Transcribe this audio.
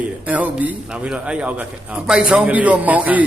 အဲဟုတ်ပြီ။ နောက်ပြီးတော့အဲ့အောက်က ပိုက်ဆောင်းပြီးတော့မောင်အေး။